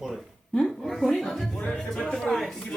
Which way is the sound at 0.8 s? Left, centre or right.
Centre.